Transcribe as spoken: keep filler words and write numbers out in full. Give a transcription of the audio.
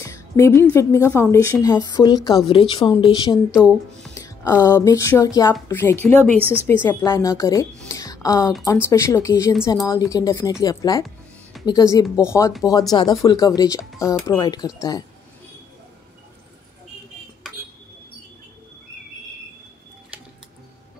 Maybelline Fit Me का foundation है full coverage foundation, तो मेक uh, श्योर कि आप रेगुलर बेसिस पे इसे अप्लाई ना करें। On special occasions and all you can definitely apply, because ये बहुत बहुत ज़्यादा full coverage provide करता है।